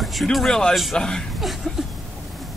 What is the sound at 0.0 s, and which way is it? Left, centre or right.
Speech, centre.